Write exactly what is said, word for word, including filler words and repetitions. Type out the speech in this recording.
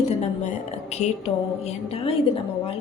இதை நம்ம கேட்டோம், ஏன்டா இது நம்ம வாழ்க்கை.